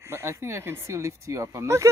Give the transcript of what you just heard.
But I think I can still lift you up. I'm not.